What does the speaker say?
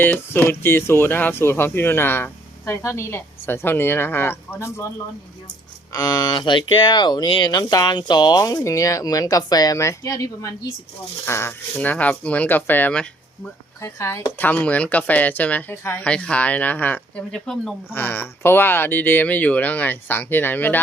สูตรกี่สูตรนะครับ สูตรของพี่นุนา ใส่เท่านี้แหละ ใส่เท่านี้นะฮะ ขอน้ำร้อนร้อนอย่างเดียว ใส่แก้วนี่น้ำตาล2อย่างเงี้ยเหมือนกาแฟไหม แก้วนี้ประมาณ20ออนซ์ นะครับ เหมือนกาแฟไหม เหมือนคล้าย ทำเหมือนกาแฟใช่ไหม ๆคล้าย คล้ายๆนะฮะ ๆแต่มันจะเพิ่มนมเข้ามา เพราะว่าดีเดย์ไม่อยู่แล้วไง สั่งที่ไหนไม่ได้